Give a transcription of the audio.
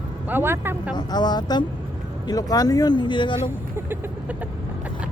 Awatam ka. Awatam. Ilocano yun, hindi Tagalog.